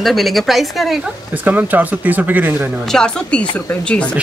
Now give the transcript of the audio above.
अंदर मिलेंगे। प्राइस क्या रहेगा इसका मैम? 430 रुपए की रेंज रहने वाली है। 430 रुपए जी।